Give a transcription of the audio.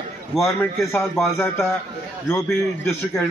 Government के साथ बाज़ाब्ता जो भी डिस्ट्रिक्ट।